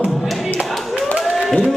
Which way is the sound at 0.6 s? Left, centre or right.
Centre.